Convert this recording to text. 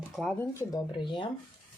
Обкладинки, добре є.